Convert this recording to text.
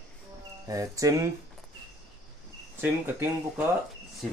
Chem ka keng bawk a.